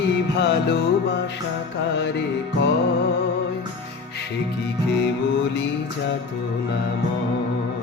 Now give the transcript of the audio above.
ভালোবাসা কারে কয়, সে কি কেবলই যাতনাময়।